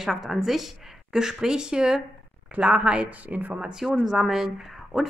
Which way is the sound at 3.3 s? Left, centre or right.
Right.